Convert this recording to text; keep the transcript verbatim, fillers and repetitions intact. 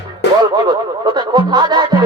বল কি বল, তো তুই কোথা যাইছিলি?